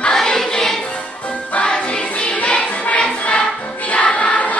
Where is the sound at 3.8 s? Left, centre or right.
Left.